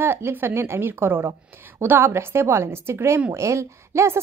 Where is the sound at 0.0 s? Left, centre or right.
Right.